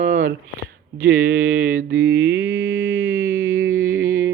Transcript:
যেদিন।